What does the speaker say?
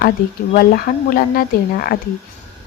किंवा लहान मुलांना देण्याआधी.